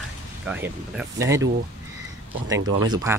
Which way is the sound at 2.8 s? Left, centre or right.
Centre.